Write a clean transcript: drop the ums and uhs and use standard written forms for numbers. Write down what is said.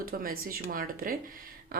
ಅಥವಾ ಮೆಸೇಜ್ ಮಾಡಿದ್ರೆ.